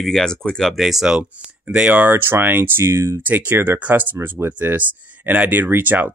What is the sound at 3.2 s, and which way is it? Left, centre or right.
Speech, right.